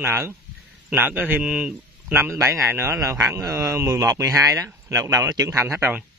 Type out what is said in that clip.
Nở có thêm 5 đến 7 ngày nữa là khoảng 11, 12 đó là bắt đầu nó trưởng thành hết rồi.